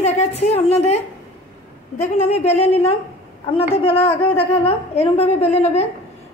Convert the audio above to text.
দেখাচ্ছি আপনাদের। দেখুন আমি বেলে নিলাম, আপনাদের বেলা আগেও দেখালাম, এরমভাবে বেলে নেবেন।